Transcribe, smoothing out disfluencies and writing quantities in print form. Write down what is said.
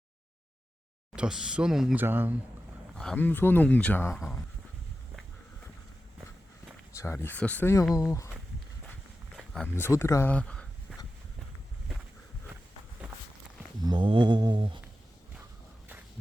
젖소 농장, 암소 농장. 잘 있었어요, 암소들아. 뭐.